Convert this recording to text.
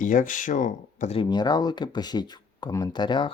Якщо потрібні равлики, пишіть в коментарях.